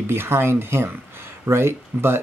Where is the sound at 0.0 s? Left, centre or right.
Right.